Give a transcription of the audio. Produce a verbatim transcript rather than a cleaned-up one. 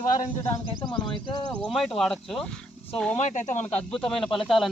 నివారించడానికి అయితే మనం అయితే ఒమైట్ వాడచ్చు. సో ఒమైట్ అయితే మనకు అద్భుతమైన ఫలితాలు.